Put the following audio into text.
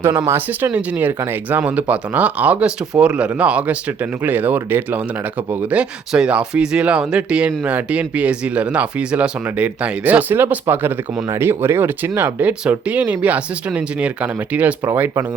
So நம்ம assistant இன்ஜினியருக்கான exam வந்து பார்த்தோம்னா ஆகஸ்ட் 4லேருந்து ஆகஸ்ட் 10க்குள்ளே ஏதோ ஒரு டேட்டில் வந்து நடக்க போகுது. ஸோ இது அஃபீஷியலாக வந்து டிஎன்பிஎஸ்சிலேருந்து அஃபீஷியலாக சொன்ன டேட் தான் இது. சிலபஸ் பார்க்கறதுக்கு முன்னாடி ஒரே ஒரு சின்ன update. So TNEB assistant இன்ஜினியருக்கான materials provide பண்ணுங்க.